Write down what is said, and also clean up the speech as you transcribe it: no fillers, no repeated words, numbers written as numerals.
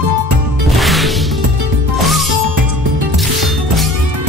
(no speech)